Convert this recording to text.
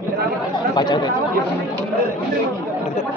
Bike.